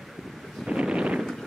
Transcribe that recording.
(no speech)